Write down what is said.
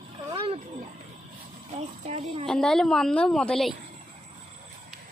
കാണാൻ പറ്റില്ല. എന്തായാലും വന്ന് മുതലായി.